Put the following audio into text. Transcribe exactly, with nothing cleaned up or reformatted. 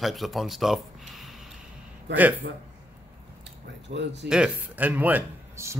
Types of fun stuff. If, Right, right, right, toilet seats. if and when.